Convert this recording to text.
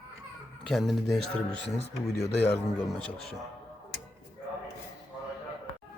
Kendini değiştirebilirsiniz. Bu videoda yardımcı olmaya çalışacağım.